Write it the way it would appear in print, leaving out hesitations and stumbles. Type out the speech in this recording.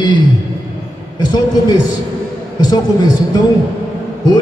É só o começo, é só o começo. Então,